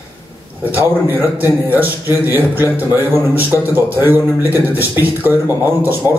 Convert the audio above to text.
Með tárin í röddinni, öskrið í uppglenntum augunum, sködduð á taugunum, liggjandi undir spýttgaurum á mánudagsmorgni.